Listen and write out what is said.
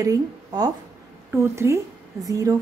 Ring of 2304.